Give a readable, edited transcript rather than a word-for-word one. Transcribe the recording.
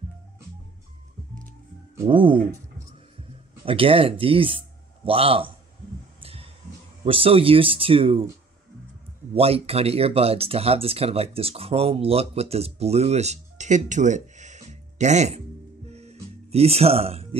Ooh. Again, these, wow. We're so used to white kind of earbuds to have this kind of like this chrome look with this bluish tint to it. Damn. These